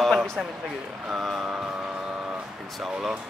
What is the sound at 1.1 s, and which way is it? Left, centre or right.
Speech, centre.